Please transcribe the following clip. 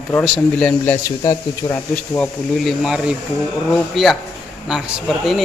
Bror Rp19.725.000. Nah, seperti ini.